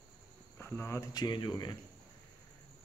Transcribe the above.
हालात ही चेंज हो गए।